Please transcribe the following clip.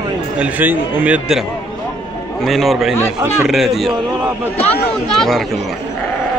2100 درهم، 42000 الفرادية. تبارك الله.